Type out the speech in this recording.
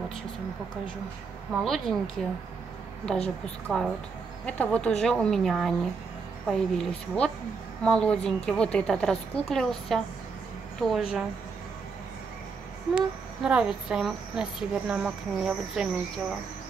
Вот сейчас я вам покажу. Молоденькие даже пускают. Это вот уже у меня они появились. Вот молоденький. Вот этот раскуклился тоже. Ну, нравится им на северном окне, я вот заметила.